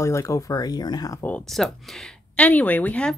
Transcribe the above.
Like over a year and a half old. So anyway, we have